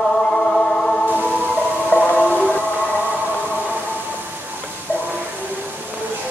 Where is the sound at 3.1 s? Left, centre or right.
Right.